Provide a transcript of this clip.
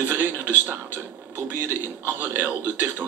De Verenigde Staten probeerden in allerijl de technologie.